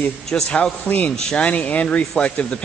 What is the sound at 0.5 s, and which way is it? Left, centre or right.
Speech, left.